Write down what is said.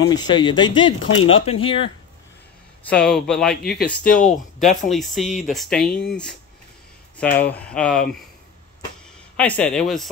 Let me show you. They did clean up in here. So, but like you could still definitely see the stains. So, like I said, it was